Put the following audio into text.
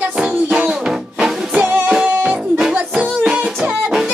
出すよ。全部忘れちゃって。